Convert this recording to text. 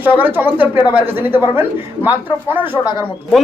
সহকারে চমৎকার পেয়ারা বাইরের কাছে নিতে পারবেন মাত্র 1500 টাকার মতো।